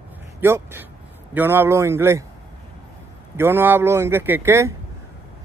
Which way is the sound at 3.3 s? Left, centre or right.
Centre.